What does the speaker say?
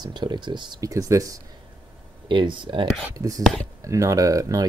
Asymptote exists, because this is not a